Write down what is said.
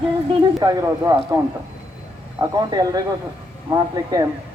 ಬೇಕಾಗಿರೋದು account. Account ಎಲ್ರಿಗೂ ಮಾಡಿಸ್ಲಿಕ್ಕೆ.